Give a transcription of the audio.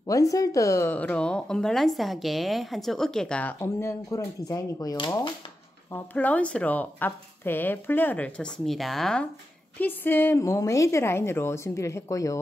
원솔드로 언밸런스하게 한쪽 어깨가 없는 그런 디자인이고요. 플라운스로 앞에 플레어를 줬습니다. 핏은 머메이드 라인으로 준비를 했고요.